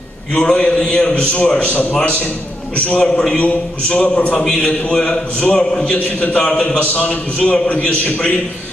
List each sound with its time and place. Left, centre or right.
0.3 s a man's voice: left
6.8 s a man's voice: left